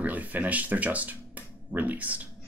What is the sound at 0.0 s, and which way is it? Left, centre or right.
Speech, right.